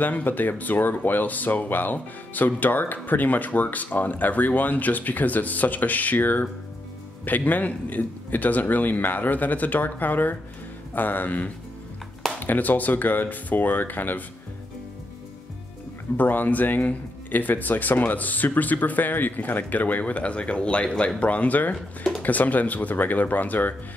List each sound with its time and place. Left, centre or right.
0.0 s speech: left
16.2 s speech: left
21.7 s speech: centre
22.2 s speech: left